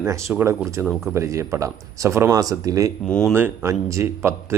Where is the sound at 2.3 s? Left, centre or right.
Right.